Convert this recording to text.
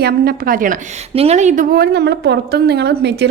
ചെയ്യാൻ പറ്റുന്ന കാര്യമാണ്. നിങ്ങൾ ഇതുപോലെ നമ്മൾ പുറത്തുനിന്ന് നിങ്ങൾ മെറ്റീരിയൽ.